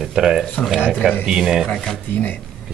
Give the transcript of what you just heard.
Tre Sono le altre cartine. Tre cartine.